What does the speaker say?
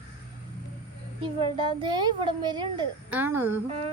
ഇവിടെ ദേ ഇവിടം വരെ ഉണ്ട്. ആണോ?